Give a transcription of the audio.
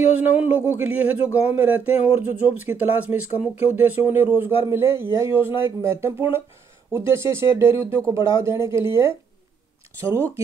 योजना उन लोगों के लिए है जो गांव में रहते हैं और जो जॉब्स की तलाश में। इसका मुख्य उद्देश्य उन्हें रोजगार मिले। यह योजना एक महत्वपूर्ण उद्देश्य से डेयरी उद्योग को बढ़ावा देने के लिए शुरू की।